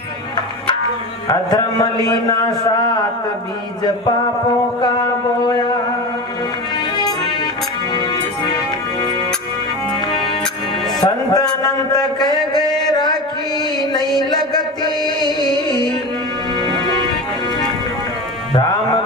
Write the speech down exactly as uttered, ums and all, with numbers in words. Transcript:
अधर्म लीना सात बीज पापों का बोया। संत अनंत कह गए राखी नहीं लगती। राम।